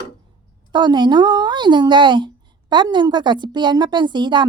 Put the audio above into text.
โตน้อยๆ หนึ่งได้ แป๊บหนึ่งเพิ่นก็สิเปลี่ยนมาเป็นสีดำ